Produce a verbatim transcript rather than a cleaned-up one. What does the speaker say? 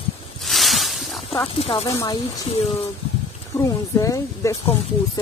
Da, practic avem aici frunze descompuse.